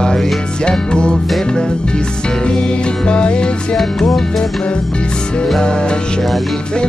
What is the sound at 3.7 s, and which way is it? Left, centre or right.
Music, centre.